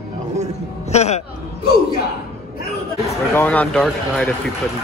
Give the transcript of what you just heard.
We're going on Dark Knight if you couldn't.